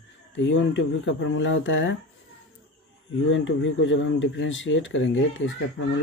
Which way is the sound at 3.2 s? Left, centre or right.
Left.